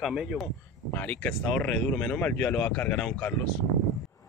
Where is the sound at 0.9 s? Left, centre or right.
Centre.